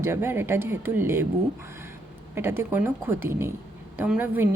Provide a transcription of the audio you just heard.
যাবে। আর এটা যেহেতু লেবু, এটাতে কোনো ক্ষতি নেই। তোমরা।